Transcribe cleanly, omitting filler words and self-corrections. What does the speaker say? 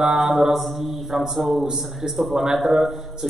Dorazí Francouz Christophe Lemaitre, což